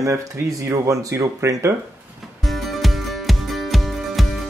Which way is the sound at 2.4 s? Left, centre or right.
Centre.